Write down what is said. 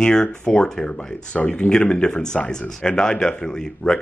Here, 4 terabytes. So you can get them in different sizes. And I definitely recommend.